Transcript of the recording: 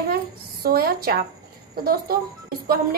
हैं सोया चाप। तो दोस्तों इसको हमने